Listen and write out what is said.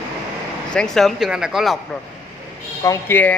Sáng sớm Trường Anh đã có lộc rồi. Con Kia.